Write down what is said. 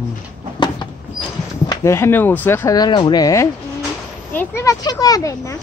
내일 할머니 수박 사달라고 그래. 내 수박 최고야 되나?